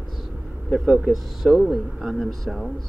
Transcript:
They're focused solely on themselves.